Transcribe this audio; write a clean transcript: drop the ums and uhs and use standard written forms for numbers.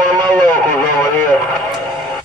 One of my locals over here.